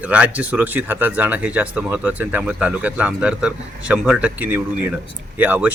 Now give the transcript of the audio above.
राज्य सुरक्षित हातात जाणं हे जास्त महत्त्वाचं आहे. त्यामुळे तालुक्यातला आमदार तर 100% निवडून येणं हे आवश्यक.